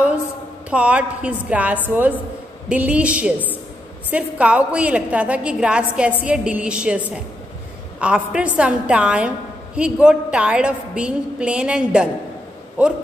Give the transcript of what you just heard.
Thought his grass was delicious. सिर्फ cow को ये लगता था कि ग्रास कैसी है, डिलीशियस है। After some time he got tired of being plain and dull. और